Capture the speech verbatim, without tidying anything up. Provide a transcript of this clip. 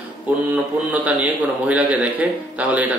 পূর্ণ পূর্ণতা নিয়ে কোনো মহিলাকে দেখে, তাহলে এটা।